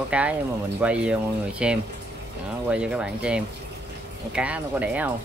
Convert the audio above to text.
Có cái mà mình quay cho mọi người xem. Đó, quay cho các bạn xem con cá nó có đẻ không.